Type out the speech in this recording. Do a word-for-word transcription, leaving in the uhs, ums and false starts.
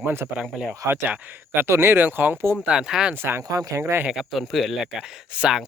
มันสำปะหลังไปแล้ว เขาจะกระตุ้นในเรื่องของภูมิต้านทานสร้างความแข็งแรงให้กับต้นพืชและก็สร้าง